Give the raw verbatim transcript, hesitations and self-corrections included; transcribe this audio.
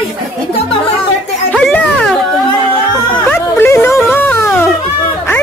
Ikaw ba may birthday? Hala! Ba't blino mo? Ay,